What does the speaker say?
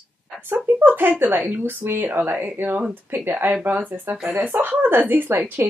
So people tend to like lose weight or like, you know, to pick their eyebrows and stuff like that. So how does this like change?